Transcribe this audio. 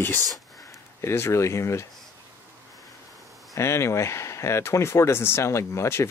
It is really humid. Anyway, 24 doesn't sound like much if